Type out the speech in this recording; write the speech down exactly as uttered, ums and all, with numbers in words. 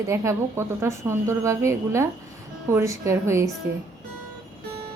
দেখাবো কতটা সুন্দরভাবে এগুলা পরিষ্কার হয়েছে।